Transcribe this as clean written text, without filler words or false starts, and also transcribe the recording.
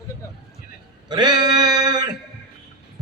Parade.